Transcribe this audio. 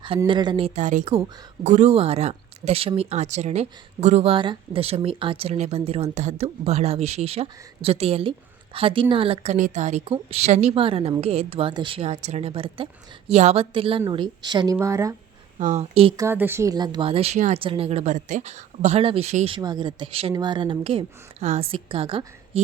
12ನೇ ತಾರೀಕು ಗುರುವಾರ ದಶಮಿ ಆಚರಣೆ. ಗುರುವಾರ ದಶಮಿ ಆಚರಣೆ ಬಂದಿರುವಂತಹದ್ದು ಬಹಳ ವಿಶೇಷ. ಜೊತೆಯಲ್ಲಿ 14ನೇ ತಾರೀಕು ಶನಿವಾರ ನಮಗೆ ದ್ವಾದಶಿ ಆಚರಣೆ ಬರುತ್ತೆ. ಯಾವತ್ತೆಲ್ಲ ನೋಡಿ ಶನಿವಾರ ಏಕಾದಶಿ ಇಲ್ಲ ದ್ವಾದಶಿ ಆಚರಣೆಗಳು ಬರುತ್ತೆ, ಬಹಳ ವಿಶೇಷವಾಗಿರುತ್ತೆ ಶನಿವಾರ ನಮಗೆ ಸಿಕ್ಕಾಗ.